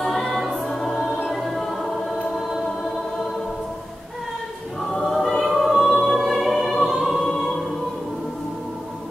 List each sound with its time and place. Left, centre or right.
0.0 s choir: centre
1.0 s music: centre
4.9 s music: centre